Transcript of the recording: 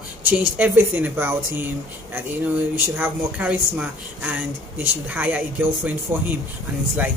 Changed everything about him, that, you know, he should have more charisma and they should hire a girlfriend for him. And it's like,